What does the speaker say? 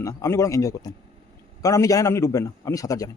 না, আপনি বরং এনজয় করতেন, কারণ আপনি জানেন আপনি ডুববেন না, আপনি সাঁতার জানেন।